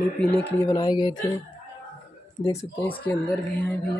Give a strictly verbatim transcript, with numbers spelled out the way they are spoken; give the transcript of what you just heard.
पीने के लिए बनाए गए थे। देख सकते हैं इसके अंदर भी हैं भैया।